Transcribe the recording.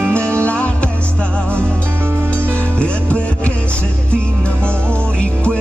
Nella testa, e perché se ti innamori.